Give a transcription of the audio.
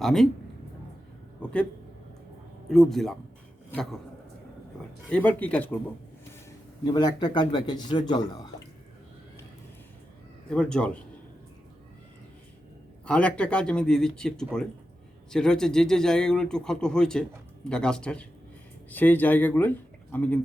আমি ওকে রূপ দিলাম। দেখো, এবার কী কাজ করব? এবার একটা কাজ বাকি আছে, সেটা জল দেওয়া। এবার জল। আর একটা কাজ আমি দিয়ে দিচ্ছি একটু পরে, সেটা হচ্ছে যে যে জায়গাগুলো একটু ক্ষত হয়েছে গাছটার, সেই জায়গাগুলোই আমি কিন্তু।